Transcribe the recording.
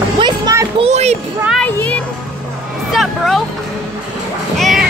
With my boy Brian. What's up, bro? And